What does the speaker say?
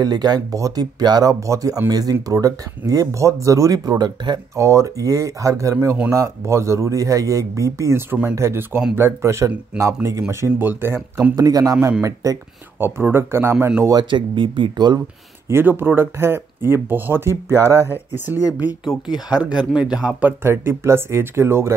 लेके आए बहुत ही प्यारा, बहुत ही अमेजिंग प्रोडक्ट। ये बहुत ज़रूरी प्रोडक्ट है और ये हर घर में होना बहुत ज़रूरी है। ये एक बीपी इंस्ट्रूमेंट है जिसको हम ब्लड प्रेशर नापने की मशीन बोलते हैं। कंपनी का नाम है मेडटेक और प्रोडक्ट का नाम है नोवाचेक BP 12। ये जो प्रोडक्ट है ये बहुत ही प्यारा है, इसलिए भी क्योंकि हर घर में जहाँ पर 30+ एज के लोग